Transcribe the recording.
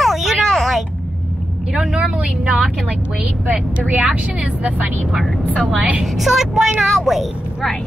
You don't like. You don't normally knock and wait, but the reaction is the funny part. So like. So why not wait? Right.